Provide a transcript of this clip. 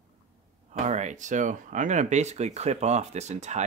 Alright, so I'm going to basically clip off this entire